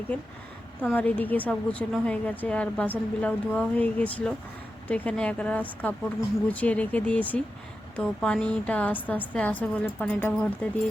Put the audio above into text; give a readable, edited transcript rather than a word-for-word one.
তো আমার এদিকে সব গুছানো হয়ে গেছে, আর বাসন বিলাও ধোয়া হয়ে গেছিলো। তো এখানে একরাশ কাপড় গুছিয়ে রেখে দিয়েছি। তো পানিটা আস্তে আস্তে আসে বলে পানিটা ভরতে দিয়ে।